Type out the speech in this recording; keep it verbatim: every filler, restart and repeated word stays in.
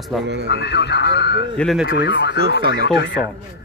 Yili necha dedingiz? To'qson. To'qson.